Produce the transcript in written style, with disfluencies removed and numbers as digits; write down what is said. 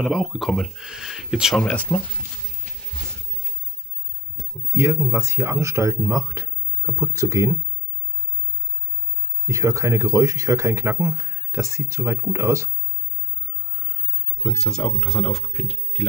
Aber auch gekommen. Jetzt schauen wir erstmal, ob irgendwas hier Anstalten macht, kaputt zu gehen. Ich höre keine Geräusche, ich höre kein Knacken. Das sieht soweit gut aus. Übrigens, das ist auch interessant aufgepinnt. Die